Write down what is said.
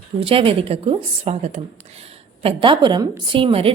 పూజా వేదికకు స్వాగతం. పెద్దాపురం శ్రీ.